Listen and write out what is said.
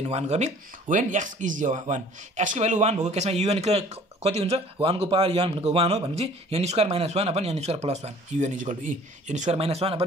One गर्ने। When x is one, एक्सको value one भएको केसमा युएनको कति हुन्छ? वानको पावर यन भनेको वान हो भनेपछि n square minus one upon n square plus one, un is equal to n square minus one upon।